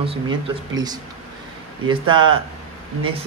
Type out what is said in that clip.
Conocimiento explícito. Y esta